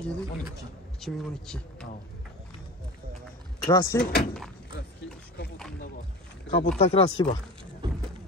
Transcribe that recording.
12. 2012. Краски? Şu kapotunda bor. Kapotda краски bor.